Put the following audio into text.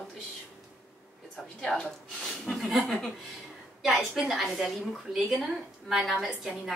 Und jetzt habe ich ein Theater. Ja, ich bin eine der lieben Kolleginnen. Mein Name ist Janina.